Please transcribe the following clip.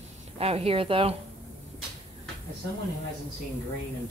Out here though. As someone who hasn't seen green in